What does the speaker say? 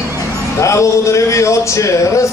Да, благодаря ви, отче.